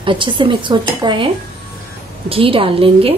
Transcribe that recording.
अच्छे से मिक्स हो चुका है। घी डाल लेंगे।